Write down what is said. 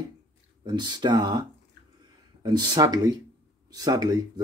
and Star, and sadly, the